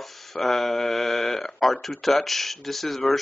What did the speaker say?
R2 Touch. This is